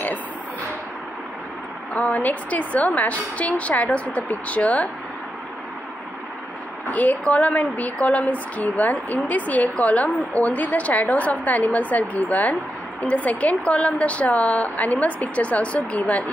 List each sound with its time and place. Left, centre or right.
2.1 s a woman's voice: left
6.9 s a woman's voice: left